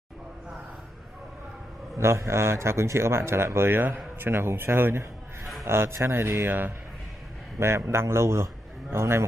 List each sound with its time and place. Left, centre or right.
2.0 s a man's voice: right
7.5 s speech: right